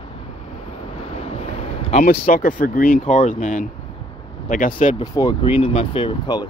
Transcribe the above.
I'm a sucker for green cars, man. Like I said before, green is my favorite color.